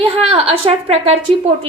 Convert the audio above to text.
हा अशाच प्रकारची पोटली.